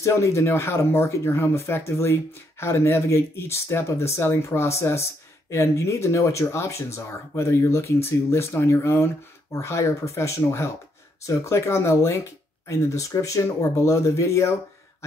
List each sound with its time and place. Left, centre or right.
0.0 s speech: left